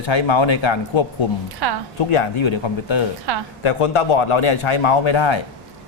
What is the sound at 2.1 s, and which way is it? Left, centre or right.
A man's voice, left.